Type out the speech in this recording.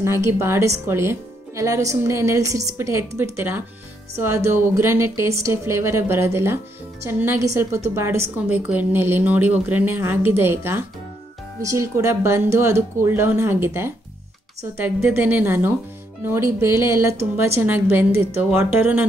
ಚೆನ್ನಾಗಿ ಬಾಡಿಸ್ಕೊಳ್ಳಿ. ಎಲ್ಲರೂ ಸುಮ್ಮನೆ ಎಣ್ಣೆಲಿ ಸಿಡಿಸ್ಬಿಟ್ಟು ಎತ್ಬಿಡ್ತೀರಾ, ಸೊ ಅದು ಒಗ್ಗರಣೆ ಟೇಸ್ಟೇ ಫ್ಲೇವರೇ ಬರೋದಿಲ್ಲ. ಚೆನ್ನಾಗಿ ಸ್ವಲ್ಪ ಹೊತ್ತು ಬಾಡಿಸ್ಕೊಬೇಕು ಎಣ್ಣೆಲಿ. ನೋಡಿ ಒಗ್ಗರಣೆ ಆಗಿದೆ ಈಗ, ವಿಶಿಲ್ ಕೂಡ ಬಂದು ಅದು ಕೂಲ್ ಡೌನ್ ಆಗಿದೆ. ಸೊ ತೆಗ್ದಿದ್ದೇನೆ ನಾನು. ನೋಡಿ ಬೇಳೆ ಎಲ್ಲ ತುಂಬ ಚೆನ್ನಾಗಿ ಬೆಂದಿತ್ತು. ವಾಟರು ನಾನು